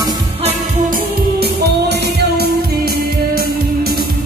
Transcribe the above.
Hạnh phúc ôi đâu tìm.